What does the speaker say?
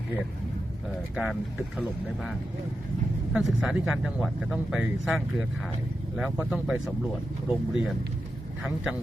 เหตุ การตึกถล่มได้บ้าง ท่านศึกษาธิการจังหวัดจะต้องไปสร้างเครือข่าย แล้วก็ต้องไปสำรวจโรงเรียน ทั้งจัง